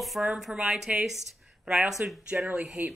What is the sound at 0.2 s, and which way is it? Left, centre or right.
A woman's voice, centre.